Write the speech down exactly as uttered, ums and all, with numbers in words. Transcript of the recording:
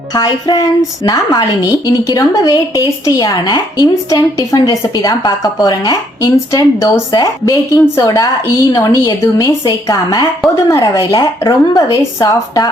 Hi friends, நான் மாலினி. இன்னைக்கு ரொம்பவே டேஸ்டியான instant tiffin recipe தான் பார்க்க போறேங்க. Instant dosa, baking soda, ஈனோன்னு எதுவுமே சேர்க்காம கோதுமை ரவையில ரொம்பவே சாஃப்டா.